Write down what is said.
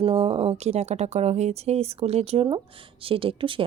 কেনাকাটা করা হয়েছে স্কুলের জন্য, সেটা একটু শেয়ার।